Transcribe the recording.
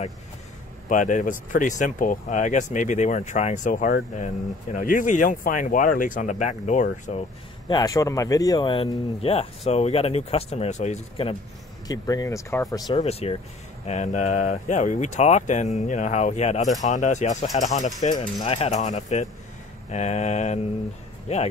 But it was pretty simple. I guess maybe they weren't trying so hard, and you know, usually you don't find water leaks on the back door. So yeah, I showed him my video, and yeah, so we got a new customer. So he's gonna keep bringing his car for service here. And yeah, we talked, and you know how he had other Hondas. He also had a Honda Fit, and I had a Honda Fit. And yeah, I